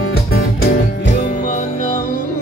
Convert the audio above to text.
यो मन।